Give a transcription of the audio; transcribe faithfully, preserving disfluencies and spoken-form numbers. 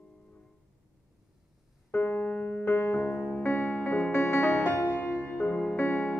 (no speech)